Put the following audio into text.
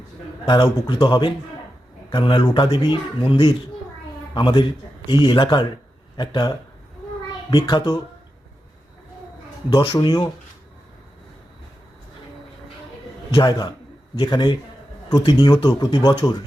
তারা উপকৃত হবেন। কেননা লোটা দেবী মন্দির আমাদের এই এলাকার একটা বিখ্যাত দর্শনীয় জায়গা, যেখানে প্রতিনিয়ত প্রতি বছর।